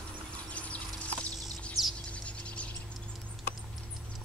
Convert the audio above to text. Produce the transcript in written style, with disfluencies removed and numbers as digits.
(no speech)